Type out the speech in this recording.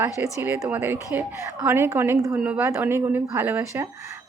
পাশে ছিলে, তোমাদেরকে অনেক অনেক ধন্যবাদ, অনেক অনেক ভালোবাসা।